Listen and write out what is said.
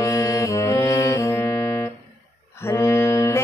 हल्ले.